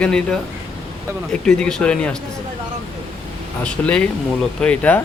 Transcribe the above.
এটা একটু এদিকে সরে নিয়ে আসতেছে। আসলে মূলত এটা।